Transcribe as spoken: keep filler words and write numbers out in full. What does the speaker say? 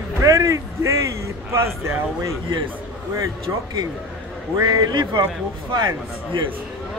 Very day he passed away. Yes. We're joking. We're Liverpool fans. Yes.